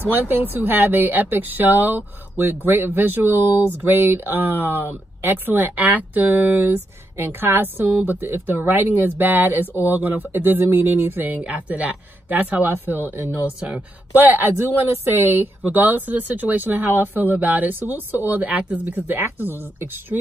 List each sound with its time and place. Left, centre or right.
0.1 s speech: right
6.6 s a woman's voice: right
13.6 s speech: centre
18.9 s speech: right